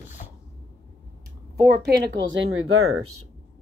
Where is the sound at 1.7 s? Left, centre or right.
Right.